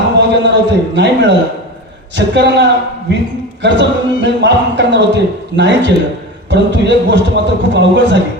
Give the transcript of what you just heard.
भाव देणार होते, नाही मिळाला. शेतकऱ्यांना वीज कर्ज माफ करणार होते, नाही केलं. परंतु एक गोष्ट मात्र खूप अवघड झाली.